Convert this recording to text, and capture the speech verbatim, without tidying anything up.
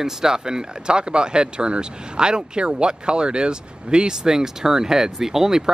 Stuff. And talk about head turners. I don't care what color it is, these things turn heads. The only problem